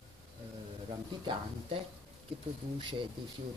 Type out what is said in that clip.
rampicante che produce dei fiori.